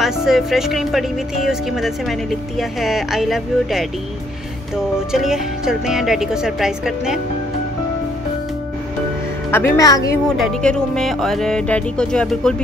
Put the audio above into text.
पास fresh cream पड़ी हुई थी, उसकी मदद से मैंने लिख दिया है I love you daddy. तो चलिए चलते हैं, डैडी को सरप्राइज़ करते हैं। अभी मैं आ गई हूँ डैडी के रूम में और डैडी को जो है बिल्कुल भी।